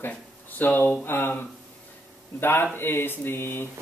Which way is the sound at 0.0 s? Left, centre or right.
Left.